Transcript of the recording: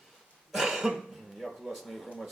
Як, власне, і громадська.